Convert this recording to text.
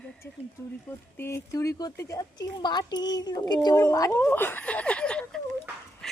যাচ্ছি এখন চুরি করতে, চুরি করতে যাচ্ছি মাটি, লোকের জমির মাটি।